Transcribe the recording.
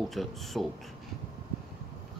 Water, salt.